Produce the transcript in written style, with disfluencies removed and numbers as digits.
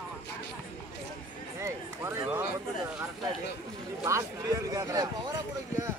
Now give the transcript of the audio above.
ஏய், குறையுது கரெக்டா. நீ பாஸ் முடியாது கேக்குற.